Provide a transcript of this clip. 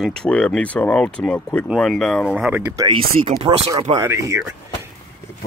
12 Nissan Altima, quick rundown on how to get the AC compressor up out of here.